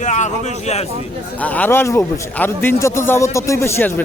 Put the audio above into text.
আরো বেশি আসবে। আরো আসবো বেশি, আরো দিন যত যাবো ততই বেশি আসবে।